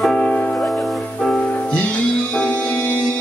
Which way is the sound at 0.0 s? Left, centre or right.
Centre.